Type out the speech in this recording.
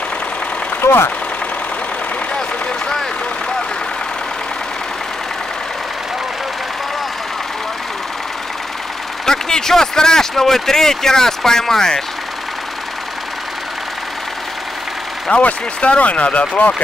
Кто? Меня замерзает, он падает. Я уже, блядь, два раза нахуй ловил. Так ничего страшного, и третий раз поймаешь. На 82-й надо отвал.